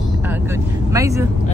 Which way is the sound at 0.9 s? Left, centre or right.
Centre.